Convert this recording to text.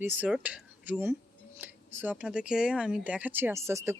Resort room. So আপনাদেরকে আমি দেখাচ্ছি আস্তে আস্তে।